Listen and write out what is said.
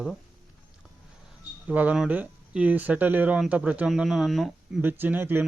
ಇವಾಗ ನೋಡಿ, ಈ ಸೆಟ್ಟಲ್ಲಿ ಇರುವಂಥ ಪ್ರತಿಯೊಂದನ್ನು ನಾನು ಬಿಚ್ಚಿನೇ ಕ್ಲೀನ್.